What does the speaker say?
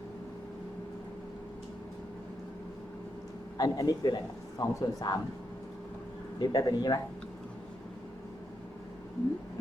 อันนี้คืออะไร2ส่วน3 diff ได้ตัวนี้ใช่ไหม